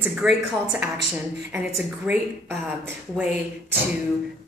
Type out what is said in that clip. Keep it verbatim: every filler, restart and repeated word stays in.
It's a great call to action, and it's a great uh, way to